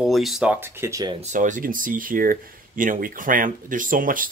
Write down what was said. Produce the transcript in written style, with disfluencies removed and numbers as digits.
Fully stocked kitchen. So as you can see here, you know, we cramp, there's so much.